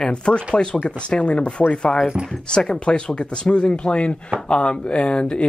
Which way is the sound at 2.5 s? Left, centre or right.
Left.